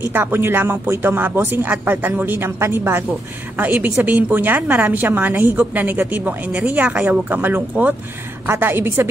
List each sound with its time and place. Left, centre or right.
0.1 s speech: right